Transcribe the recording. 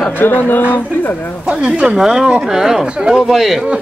Tira não. Tira não. Faz isso não. Não. Ô, Bahia.